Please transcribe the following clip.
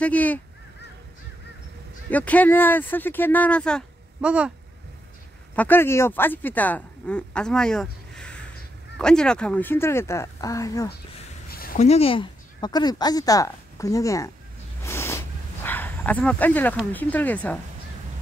저기 요 캔 섭식캔 나눠서 먹어. 밥그릇이 요 빠집니다. 응, 아줌마 요 건지락 하면 힘들겠다. 아, 요 근육에 밥그릇이 빠졌다. 근육에 아줌마 건질락 하면 힘들겠어.